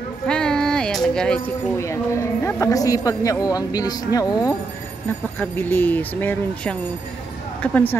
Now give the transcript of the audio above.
Hi! Ayan, nag-hi si Kuya. Napakasipag niya, oh. Ang bilis niya, oh. Napakabilis. Meron siyang kapansanan.